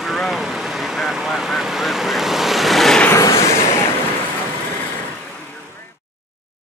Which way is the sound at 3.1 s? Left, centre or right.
Left.